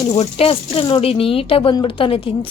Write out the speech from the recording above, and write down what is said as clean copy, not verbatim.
ಹೊಟ್ಟೆ ಹಸ್ದ್ರೆ ನೋಡಿ ನೀಟಾಗಿ ಬಂದ್ಬಿಡ್ತಾನೆ.